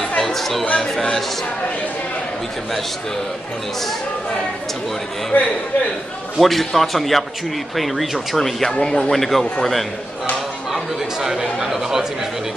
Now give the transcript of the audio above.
Both slow and fast. We can match the opponent's tempo of the game. What are your thoughts on the opportunity to play in a regional tournament? You got one more win to go before then. I'm really excited. I know the whole team is really